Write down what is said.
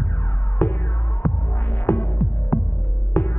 (no speech)